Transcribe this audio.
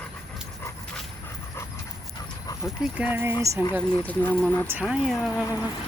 Okay guys, hanggang dito na lang muna tayo.